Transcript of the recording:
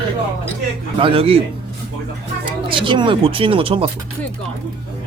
난 여기 치킨무에 고추 있는 거 처음 봤어. 그니까.